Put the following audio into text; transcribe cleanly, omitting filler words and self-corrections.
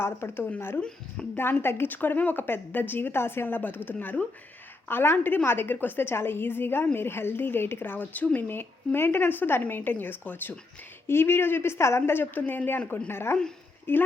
బాధపడుతూ ఉన్నారు. దాన్ని తగ్గించుకోవడమే ఒక పెద్ద జీవితాశయంలా బతుకుతున్నారు. అలాంటిది మా దగ్గరికి వస్తే చాలా ఈజీగా మీరు హెల్దీ వెయిట్కి రావచ్చు. మీ మెయింటెనెన్స్ దాన్ని మెయింటైన్ చేసుకోవచ్చు. ఈ వీడియో చూపిస్తే అదంతా చెప్తుంది ఏంది అనుకుంటున్నారా? ఇలా.